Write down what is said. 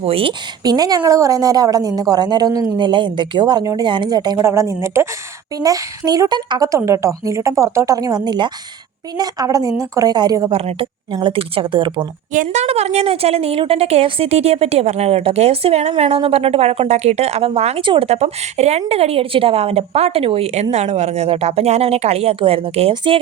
പോയി. പിന്നെ ഞങ്ങൾ കുറേ നേരം അവിടെ നിന്ന്, കുറേ നേരമൊന്നും നിന്നില്ല, എന്തൊക്കെയോ പറഞ്ഞുകൊണ്ട് ഞാനും ചേട്ടയും കൂടെ അവിടെ നിന്നിട്ട് പിന്നെ നീലൂട്ടൻ അകത്തുണ്ട് കേട്ടോ, നീലൂട്ടൻ പുറത്തോട്ടിറങ്ങി വന്നില്ല. പിന്നെ അവിടെ നിന്ന് കുറേ കാര്യമൊക്കെ പറഞ്ഞിട്ട് ഞങ്ങൾ തിരിച്ചകത്ത് കയറി പോന്നു. എന്താണ് പറഞ്ഞതെന്ന് വെച്ചാൽ നീലൂട്ടന്റെ KFC തീറ്റയെ പറ്റിയാണ് പറഞ്ഞത് കേട്ടോ. KFC വേണം വേണമെന്ന് പറഞ്ഞിട്ട് വഴക്കുണ്ടാക്കിയിട്ട് അവൻ വാങ്ങിച്ചു കൊടുത്തപ്പം 2 കടി അടിച്ചിട്ട് അവൻ അവന്റെ പാട്ടിന് പോയി എന്നാണ് പറഞ്ഞത് കേട്ടോ. അപ്പം ഞാൻ അവനെ കളിയാക്കുമായിരുന്നു, KFC.